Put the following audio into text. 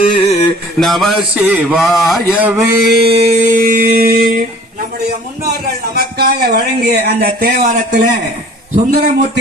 நம சிவாயவே. நம்முடைய முன்னோர்கள் நமக்காக வழங்கிய அந்த தேவாரத்திலே சுந்தரமூர்த்தி.